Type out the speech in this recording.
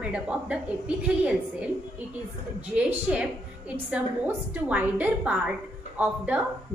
Made up of the epithelial cell. It is J-shaped. It's the most wider part of the